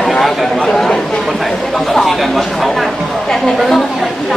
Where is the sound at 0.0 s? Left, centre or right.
Centre.